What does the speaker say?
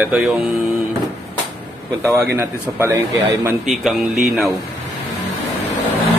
Ito yung kung tawagin natin sa palengke ay mantikang linaw.